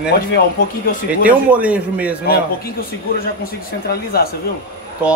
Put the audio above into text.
Pode ver, ó, um pouquinho que eu seguro. Ele tem um molejo mesmo, né? Ó, um pouquinho que eu seguro eu já consigo centralizar, você viu? Top.